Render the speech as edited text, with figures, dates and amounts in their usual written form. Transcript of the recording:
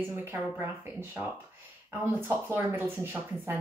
With Carol Bra Fitting Shop on the top floor of Middleton Shopping Centre.